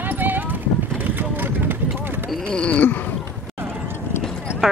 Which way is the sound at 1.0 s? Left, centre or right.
Right.